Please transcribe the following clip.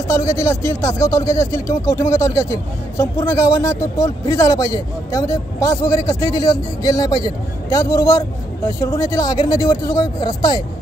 तालुक्यातील असतील, तासगाव तालुक्यातील असतील किंवा कवठेमहांकाळ तालुक्यातील असतील, संपूर्ण गावांना तो टोल फ्री झाला पाहिजे. त्यामध्ये पास वगैरे कसलेही दिले गेले नाही पाहिजेत. त्याचबरोबर शिरढोण येथील आगरी नदीवरती जो काही रस्ता आहे.